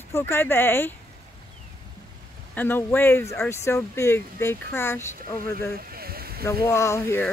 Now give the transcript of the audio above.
Pokai Bay, and the waves are so big they crashed over the wall here.